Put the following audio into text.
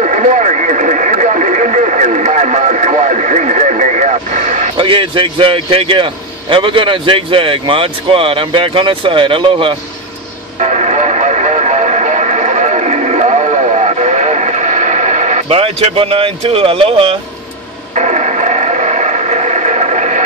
Some water gets, but you got the conditions. Bye, Mod Squad, Zigzag back out. Okay, Zigzag, take care. Have a good one, Zigzag. Mod Squad, I'm back on the side. Aloha. Aloha. Bye, 9992. Aloha.